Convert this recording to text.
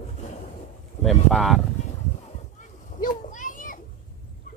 Lempar.